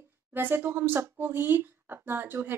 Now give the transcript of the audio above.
वैसे तो हम सबको ही अपना जो है।